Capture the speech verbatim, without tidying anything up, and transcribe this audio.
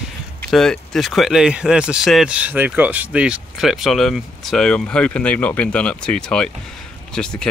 So just quickly, there's the S I Ds. They've got these clips on them, so I'm hoping they've not been done up too tight, just in case.